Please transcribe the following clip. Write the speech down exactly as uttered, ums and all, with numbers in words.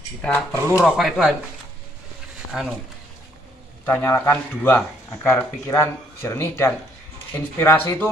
Kita perlu rokok itu anu, kita nyalakan dua agar pikiran jernih dan inspirasi itu.